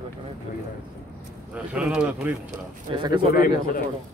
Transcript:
Eso no de turismo, será. Que saque su por favor.